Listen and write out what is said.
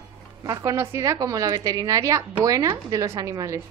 Más conocida como la veterinaria buena de los animales.